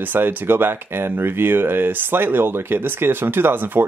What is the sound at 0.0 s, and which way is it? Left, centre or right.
Speech, right.